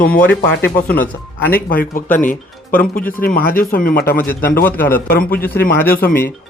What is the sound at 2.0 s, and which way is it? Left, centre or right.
Speech, centre.